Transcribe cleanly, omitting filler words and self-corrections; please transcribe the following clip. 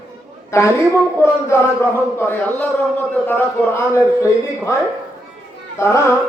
তালিমুল কোরআন যারা গ্রহণ করে, আল্লাহর রহমতে তারা কোরআনের সৈনিক হয়, তারা।